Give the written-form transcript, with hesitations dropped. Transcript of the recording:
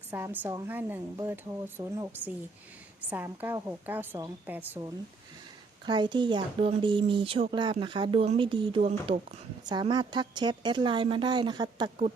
3251 เบอร์โทร 064 396 9280 ใครที่อยากดวงดีมีโชคลาภนะคะ ดวงไม่ดีดวงตก สามารถทักแชท add ไลน์มาได้นะคะ ตะกรุด